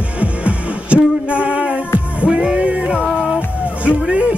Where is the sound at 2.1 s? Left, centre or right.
Right.